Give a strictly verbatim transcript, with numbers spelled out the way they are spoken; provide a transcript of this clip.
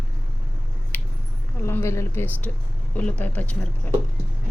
అల్లం వెల్లుల్లి పేస్ట్, ఉల్లిపాయ, పచ్చిమిరపకాయలు.